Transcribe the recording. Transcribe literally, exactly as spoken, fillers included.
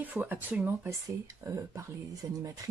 Il faut absolument passer euh, par les animatrices.